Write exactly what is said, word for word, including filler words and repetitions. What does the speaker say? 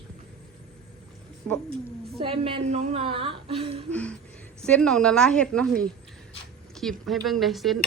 บ่ แซมแมนน้องนา เส้นน้องนาราเฮ็ดเนาะนี่ คลิปให้เบิ่งได้เส้น.